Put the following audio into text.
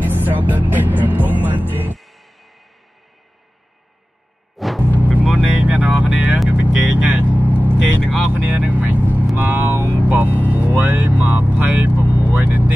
Good morning អ្នកនរគ្នាគឺទៅគេងហើយគេងទាំងអស់គ្នានឹងមិញម៉ោង6:26នាទី។